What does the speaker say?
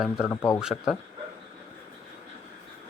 मित्रांनो, पाहू शकता.